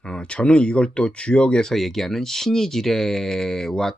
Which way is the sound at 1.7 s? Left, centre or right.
Centre.